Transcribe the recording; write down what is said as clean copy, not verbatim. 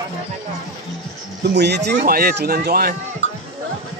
你问伊种看伊的船按怎的？